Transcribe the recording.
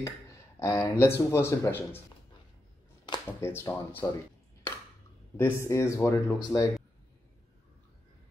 And let's do first impressions. Okay, it's torn, sorry. This is what it looks like.